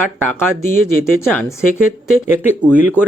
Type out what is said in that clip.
টাকা দিয়ে যেতে চান, সেক্ষেত্রে একটি উইল করে।